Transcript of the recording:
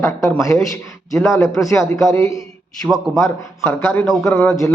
Doctor Mahesh, ಜಿಲ್ಲಾ leprosy ಅಧಿಕಾರಿ ಶಿವಕುಮಾರ್, ಸರ್ಕಾರಿ ನೌಕರರ ಜಿಲ್ಲಾ.